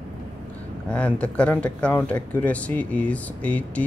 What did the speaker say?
And the current account accuracy is 80.